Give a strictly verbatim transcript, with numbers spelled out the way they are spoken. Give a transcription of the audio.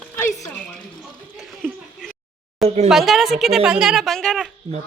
ಬಂಗಾರ ಸಿಕ್ಕಿದೆ, ಬಂಗಾರ ಬಂಗಾರ.